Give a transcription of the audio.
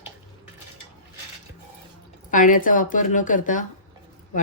पाण्याचा वापर न करता.